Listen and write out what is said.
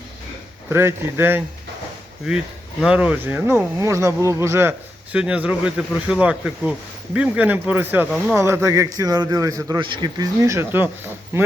Третій день від народження. Ну, можна було б вже сьогодні зробити профілактику бімкиним поросятам, ну, але так як ці народилися трошечки пізніше, то ми.